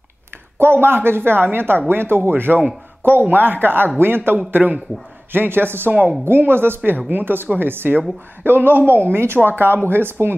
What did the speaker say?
Qual marca de ferramenta aguenta o rojão? Qual marca aguenta o tranco? Gente, essas são algumas das perguntas que eu recebo. Eu normalmente acabo respondendo.